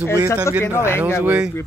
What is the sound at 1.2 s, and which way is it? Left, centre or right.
Speech, centre.